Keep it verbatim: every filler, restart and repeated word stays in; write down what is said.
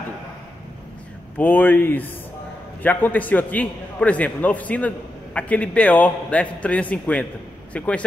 Pois já aconteceu aqui, por exemplo, na oficina, aquele B O da F trezentos e cinquenta. Você conheceu?